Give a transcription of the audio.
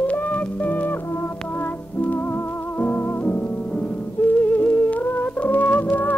Laisser en passant, tu retrouveras.